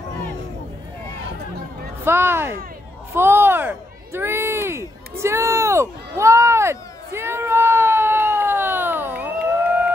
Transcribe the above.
5, 4, 3, 2, 1, 0.